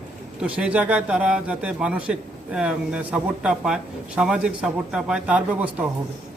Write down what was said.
তো সেই জায়গায় তারা যাতে মানসিক সাপোর্টটা পায়, সামাজিক সাপোর্টটা পায়, তার ব্যবস্থাও হবে।